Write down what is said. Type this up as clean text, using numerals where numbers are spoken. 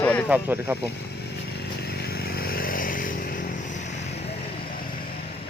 สวัสดีครับ สวัสดีครับผม